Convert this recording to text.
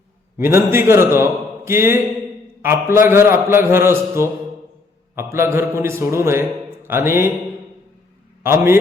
विनंती करत आहोत की आपला घर आपला घर असतो, आपला घर कोणी सोडू नये आणि आम्ही.